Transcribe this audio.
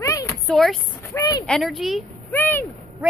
Rain. Source. Rain. Energy. Rain.